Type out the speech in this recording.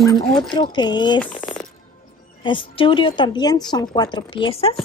Otro que es estudio también, son 4 piezas.